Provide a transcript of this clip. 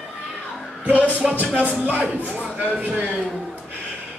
Those watching us live. Wɔn a ɛhwɛ yɛn.